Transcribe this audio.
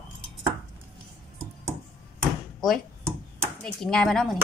โอ้ย ได้กินง่ายบ่เนาะมื้อนี้